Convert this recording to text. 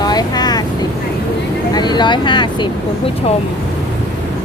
150อันนี้150คุณผู้ชม